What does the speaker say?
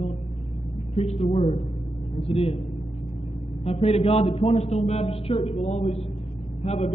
Don't preach the Word as it is. I pray to God that Cornerstone Baptist Church will always have a